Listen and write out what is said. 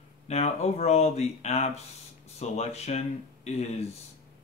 Now, overall, the apps selection is